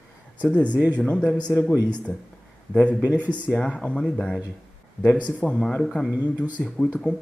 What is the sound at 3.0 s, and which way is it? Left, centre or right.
Speech, right.